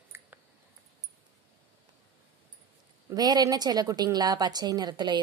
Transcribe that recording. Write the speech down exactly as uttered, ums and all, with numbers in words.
வேற என்ன செல்லக்குட்டிங்களா பச்சை நிறத்துல?